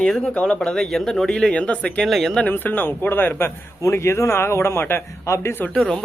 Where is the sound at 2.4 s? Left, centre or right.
Left.